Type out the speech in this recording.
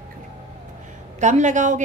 कम लगाओगे।